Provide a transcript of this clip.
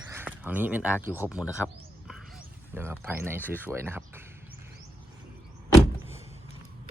ฝั่งนี้เม็ดอาร์คอยู่ครบหมดนะครับ เดี๋ยวครับภายในสวยๆนะครับ